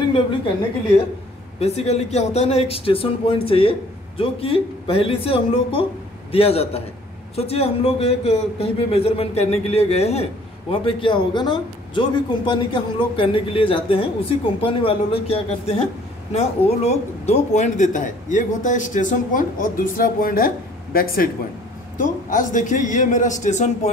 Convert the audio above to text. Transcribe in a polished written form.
Levelling करने के लिए बेसिकली क्या होता है ना, एक स्टेशन पॉइंट चाहिए जो कि पहले से हम लोग को दिया जाता है। सोचिए हम लोग एक कहीं पे मेजरमेंट करने के लिए गए हैं, वहाँ पे क्या होगा ना, जो भी कंपनी का हम लोग करने के लिए जाते हैं उसी कंपनी वालों लोग क्या करते हैं ना, वो लोग दो पॉइंट देता है, एक होता है स्टेशन पॉइंट और दूसरा पॉइंट है back side point. तो आज देखिए ये मेरा स्टेशन पॉइंट।